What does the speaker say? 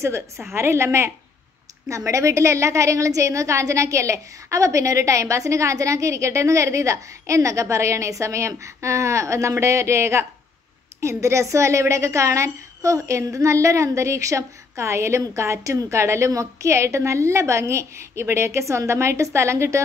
സാരമില്ലമ്മേ, നമ്മുടെ വീട്ടിലെ എല്ലാ കാര്യങ്ങളും ചെയ്യുന്നത് കാഞ്ചനാക്കിയല്ലേ, അപ്പോൾ പിന്നെ ഒരു ടൈം പാസിന് കാഞ്ചനാക്കി ഇരിക്കട്ടെ എന്ന് കരുതിയതാ എന്നൊക്കെ പറയണേ. ഈ സമയം നമ്മുടെ രേഖ, എന്ത് രസമല്ലേ ഇവിടെയൊക്കെ കാണാൻ, ഓ എന്ത് നല്ലൊരു അന്തരീക്ഷം, കായലും കാറ്റും കടലും ഒക്കെ ആയിട്ട് നല്ല ഭംഗി, ഇവിടെയൊക്കെ സ്വന്തമായിട്ട് സ്ഥലം കിട്ടുക.